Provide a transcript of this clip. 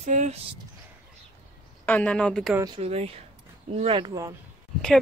First, and then I'll be going through the red one. Okay,